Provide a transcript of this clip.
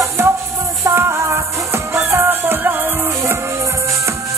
ยกมือสาธุบ่ตาบ่ไร